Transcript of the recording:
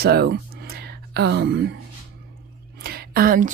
So, I'm